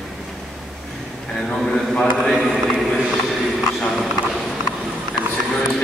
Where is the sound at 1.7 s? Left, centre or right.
Centre.